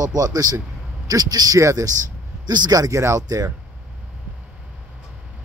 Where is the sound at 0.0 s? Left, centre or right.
Right.